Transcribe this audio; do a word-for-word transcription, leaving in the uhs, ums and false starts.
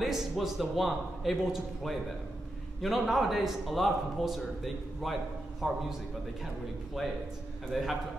Liszt was the one able to play them. You know, nowadays a lot of composers, they write hard music, but they can't really play it, and they have to.